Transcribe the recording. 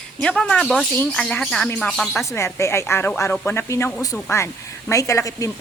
Ngayon pa mga bossing, ang lahat ng aming mga pampaswerte ay araw-araw po na pinauusukan. May kalakip din po.